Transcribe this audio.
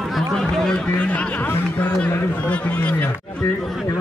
ᱚᱱᱠᱟᱱ football team centre ᱞᱟᱹᱜᱤᱫ ᱥᱩᱡᱳᱜ ᱠᱤᱱ ᱧᱟᱢᱮᱭᱟ᱾